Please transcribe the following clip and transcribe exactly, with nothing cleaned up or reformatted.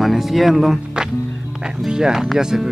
Amaneciendo. Bueno, pues ya, ya se